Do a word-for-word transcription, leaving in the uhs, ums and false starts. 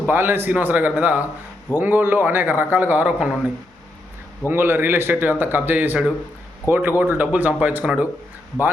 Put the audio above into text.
బాలినేని శ్రీనివాసరావు గారి మీద ఒంగోలులో అనేక రకాలుగా ఆరోపణలు ఉన్నాయి. ఒంగోలులో రియల్ ఎస్టేట్ అంతా కబ్జా చేశాడు, కోట్లు కోట్లు డబ్బులు సంపాదించుకున్నాడు.